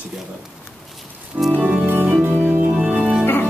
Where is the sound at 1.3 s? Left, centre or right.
Centre.